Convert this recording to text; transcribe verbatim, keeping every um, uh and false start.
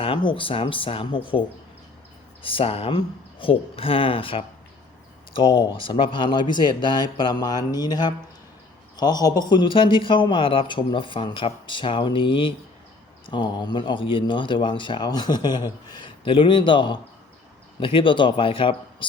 ามหกสาม สามหกหก สามหกห้า ครับ ก็สำหรับฮานอยพิเศษได้ประมาณนี้นะครับ ขอขอบพระคุณทุกท่านที่เข้ามารับชมรับฟังครับ เช้านี้ อ๋อ มันออกเย็นเนาะแต่วางเช้า เดี๋ยวลุ้นกันต่อ ในคลิปต่อๆไปครับ